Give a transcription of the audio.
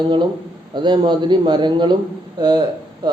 ങ്ങളും അതേമാതിരി മരങ്ങളും.